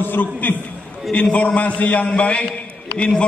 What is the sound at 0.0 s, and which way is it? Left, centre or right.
A man's voice, left.